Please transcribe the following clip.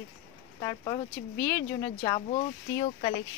তারপর হচ্ছে বিয়ের জন্য যাবতীয় কালেকশন।